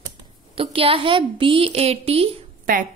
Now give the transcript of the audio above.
तो क्या है BAT, bat.